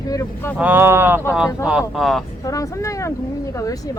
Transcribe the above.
교회를 못 가서 못 것 같아서 저랑 선명이랑 동민이가 열심히.